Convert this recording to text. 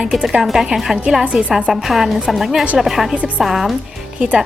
กิจกรรมการแข่งขันกีฬาสีสานสัมพันธ์สำนักงานชลประทานที่ 13 ที่จัด